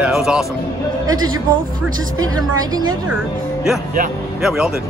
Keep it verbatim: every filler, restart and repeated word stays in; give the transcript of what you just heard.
Yeah, it was awesome. And did you both participate in writing it, or? Yeah. Yeah. Yeah, we all did.